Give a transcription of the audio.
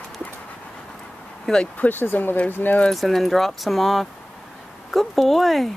He like pushes them with his nose and then drops them off. Good boy.